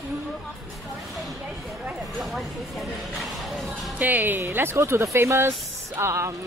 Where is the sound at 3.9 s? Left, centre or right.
Right.